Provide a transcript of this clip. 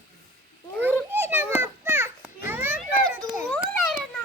ನಮ್ಮಪ್ಪ. ದೂರ.